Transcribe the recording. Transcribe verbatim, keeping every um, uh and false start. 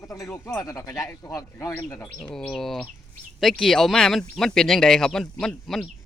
ก็ต้องได้ลูกตัวแต่ดอกกระยายก็ของน้อยกันแต่ดอก โอ้ แต่กี้เอามามันมันเป็นยังไงครับ มันมันมัน